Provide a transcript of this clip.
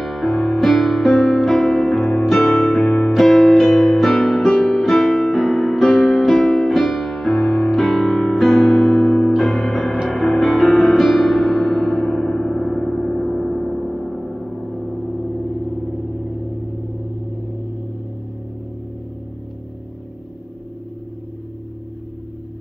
(no speech)